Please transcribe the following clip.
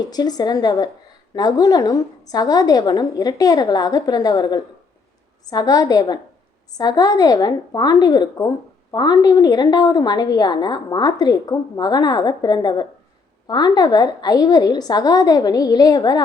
வீச்சில் சிறந்தவர். நகுலனும் சகாதேவனும் இரட்டையர்களாக பிறந்தவர்கள். சகாதேவன் பாண்டுவிற்கும் பாண்டுவின் இரண்டாவது மனைவியான மாத்ரிக்கும் மகனாக பிறந்தவர். பாண்டவர் ஐவரில் சகாதேவனே இளையவர்.